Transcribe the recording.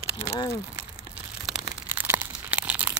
No.